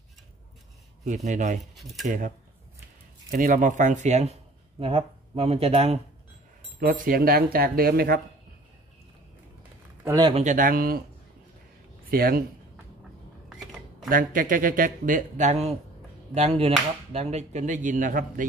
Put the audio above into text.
ฝืดหน่อยๆโอเคครับ ทีนี้เรามาฟังเสียงนะครับว่ามันจะดัง ลดเสียงดังจากเดิมไหมครับ ตอนแรกมันจะดัง เสียง ดังแก๊กแก๊กแก๊กแก๊กดังอยู่นะครับดังได้จนได้ยินนะครับได้